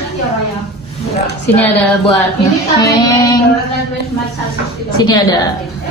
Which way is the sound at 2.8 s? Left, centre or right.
Centre.